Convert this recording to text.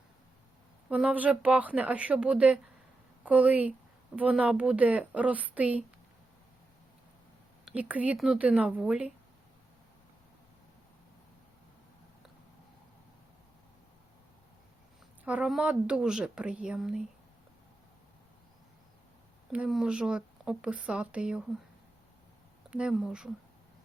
Вона вже пахне, а що буде, коли вона буде рости і квітнути на волі? Аромат дуже приємний. Не можу описати його. Не можу.